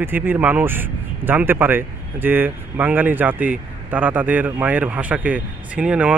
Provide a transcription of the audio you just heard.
পৃথিবীর মানুষ জানতে পারে যে বাঙালি জাতি তারা তাদের মায়ের ভাষাকে ছিনিয়ে নেওয়ার।